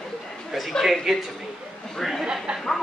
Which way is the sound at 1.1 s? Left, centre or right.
Centre.